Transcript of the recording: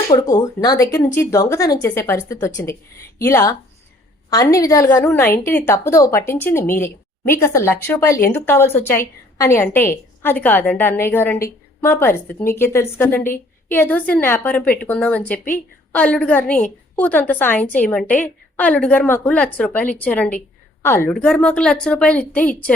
కొడుకు నా దగ్గర నుంచి దొంగతనం చేసే పరిస్థితి వచ్చింది. ఇలా అన్ని విధాలుగాను నా ఇంటిని తప్పుదోవ పట్టించింది మీరే. మీకు అసలు 1,00,000 రూపాయలు ఎందుకు కావాల్సి వచ్చాయి అని అంటే, అది కాదండి అన్నయ్య గారండి, మా పరిస్థితి మీకే తెలుసు కదండి. ఏదో చిన్న వ్యాపారం పెట్టుకుందామని చెప్పి అల్లుడు గారిని కూతంత సాయం చేయమంటే అల్లుడు గారు మాకు 1,00,000 రూపాయలు ఇచ్చారండి. అల్లుడు గారు మాకు 1,00,000 రూపాయలు ఇస్తే ఇచ్చారు.